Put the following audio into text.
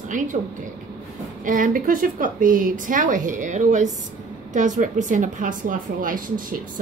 Angel deck. And because you've got the tower here, it always does represent a past life relationship. So